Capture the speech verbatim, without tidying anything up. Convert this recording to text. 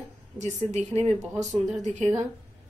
जिससे दिखने में बहुत सुंदर दिखेगा।